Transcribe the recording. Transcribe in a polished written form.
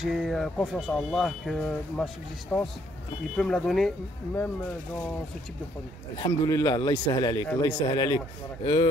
J'ai confiance en Allah que ma subsistance, il peut me la donner même dans ce type de produit. الحمد لله، الله يسهل عليك، الله يسهل عليك.